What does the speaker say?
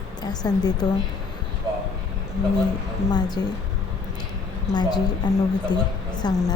त्या संधीतून मी माझी अनुभूती सांगणार.